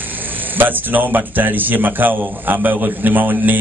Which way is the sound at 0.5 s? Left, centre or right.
Right.